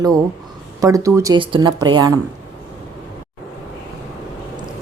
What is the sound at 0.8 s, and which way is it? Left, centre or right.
Speech, centre.